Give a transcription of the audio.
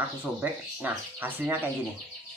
Aku sobek, nah hasilnya kayak gini.